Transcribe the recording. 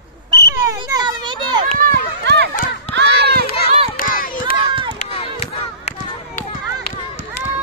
Gerizekalı benim.